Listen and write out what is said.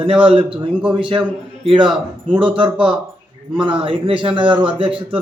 ధన్యవాదాలు చెప్తున్నాను. ఇంకో విషయం, ఈడ మూడో తరప మన యజ్ఞేష్ అన్న గారు అధ్యక్షత.